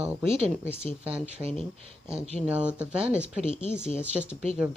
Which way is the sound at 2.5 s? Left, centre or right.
Centre.